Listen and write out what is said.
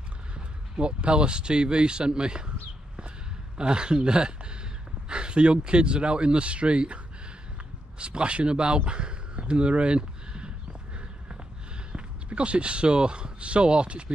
What Pellus TV sent me, and the young kids are out in the street splashing about in the rain. It's because it's so hot. It's